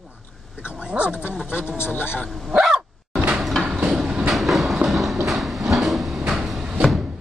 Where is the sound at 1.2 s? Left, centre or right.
Left.